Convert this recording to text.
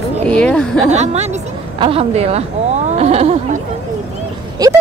Iya. Lama di sini. Alhamdulillah. Oh. Itu.